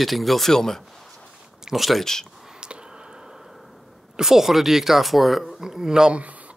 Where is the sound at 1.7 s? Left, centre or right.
Centre.